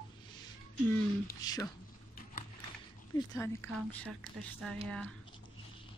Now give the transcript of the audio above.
Şu. Bir tane kalmış arkadaşlar ya.